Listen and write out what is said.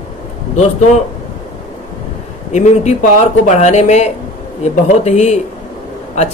दोस्तों, immunity power को बढ़ाने में ये बहुत ही अच्छा।